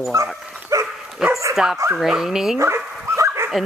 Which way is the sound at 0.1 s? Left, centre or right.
Right.